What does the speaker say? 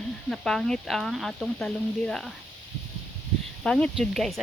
Napangit ang atong talong dira. Pangit jud, guys.